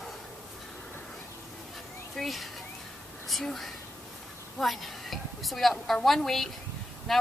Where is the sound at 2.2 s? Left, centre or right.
Centre.